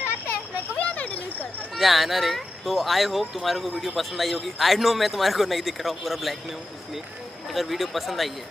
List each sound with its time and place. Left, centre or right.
0.7 s a sound: left
1.8 s speech: centre
7.5 s speech: centre